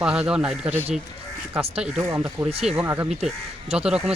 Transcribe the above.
পাহারা দেওয়া নাইট গার্ডের যে কাজটা, এটাও আমরা করেছি এবং আগামীতে যত রকমের।